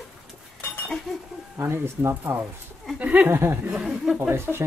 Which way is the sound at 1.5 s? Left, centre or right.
Right.